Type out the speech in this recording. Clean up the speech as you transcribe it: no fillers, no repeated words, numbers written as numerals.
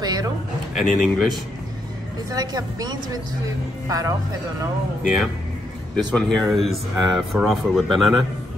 And in English? It's like a beans with farofa, I don't know. Yeah. This one here is farofa with banana.